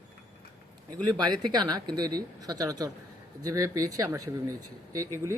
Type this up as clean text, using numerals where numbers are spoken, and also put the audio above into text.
এগুলি বাইরে থেকে আনা, কিন্তু এটি সচরাচর যেভাবে পেয়েছি আমরা সেভাবে নিয়েছি। এগুলি।